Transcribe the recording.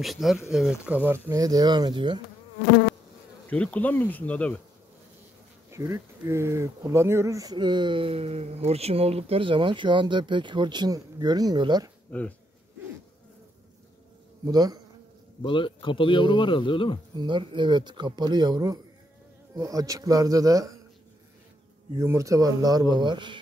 Evet, kabartmaya devam ediyor. Körük kullanmıyor musun Dada abi? Körük kullanıyoruz. Hırçın oldukları zaman şu anda pek hırçın görünmüyorlar. Evet. Bu da Bala kapalı yavru var herhalde, öyle mi? Bunlar evet kapalı yavru. O açıklarda da yumurta var, larva var.